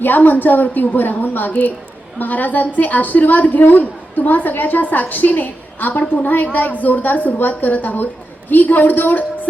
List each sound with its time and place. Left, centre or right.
0.0 s a woman's voice: left